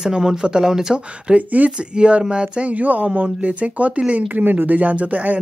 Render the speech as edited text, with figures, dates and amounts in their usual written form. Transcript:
Amount पत्ता लगाउनेछौँ र etch इयरमा चाहिँ यो अमाउन्टले चाहिँ कतिले इन्क्रिमेन्ट हुँदै जान्छ त।